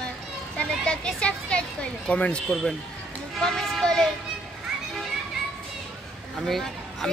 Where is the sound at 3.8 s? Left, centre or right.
Centre.